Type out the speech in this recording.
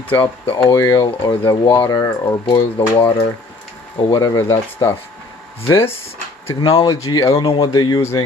Up the oil or the water or boil the water or whatever that stuff. This technology, I don't know what they're using.